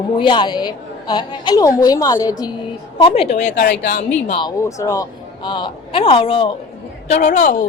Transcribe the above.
မွေးရတယ်အဲအဲ့လိုမွေးမှလည်းဒီဖွားမယ်တော်ရဲ့ character မိမှာကိုဆိုတော့အဲ့ဒါတော့တော်တော်တော့ဟို။